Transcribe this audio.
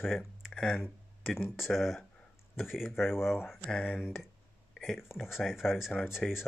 It and didn't look at it very well, and it, like I say, it failed its MOT. So